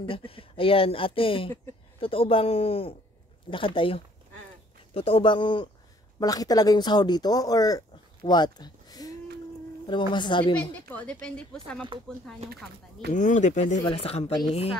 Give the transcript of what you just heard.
Ayan, ate. Totoo bang lakad tayo? Totoo bang malaki talaga yung sahod dito or what? Ano bang masasabi mo? Depende po sa mapupuntahan yung company. Depende pala sa company. Based.